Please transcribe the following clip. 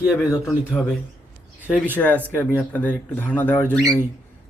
কীভাবে যত্ন নিতে হবে সেই বিষয়ে আজকে আমি আপনাদের একটু ধারণা দেওয়ার জন্যই।